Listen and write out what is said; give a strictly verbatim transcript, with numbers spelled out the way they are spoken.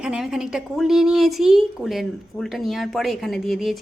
এখানে আমি খানিকটা কুল নিয়ে নিয়েছি। কুলের কুলটা নেওয়ার পরে এখানে দিয়ে দিয়েছি।